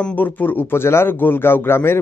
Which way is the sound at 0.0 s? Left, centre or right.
Left.